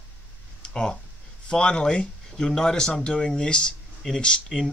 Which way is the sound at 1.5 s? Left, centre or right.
Centre.